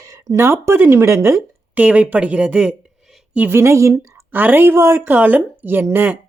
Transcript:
40 நிமிடங்கள் தேவைப்படுகிறது. இவ்வினையின் அரைவாழ்காலம் என்ன?